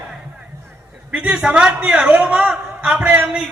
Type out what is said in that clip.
બીજી સમાજની હરોળમાં આપણે એમની.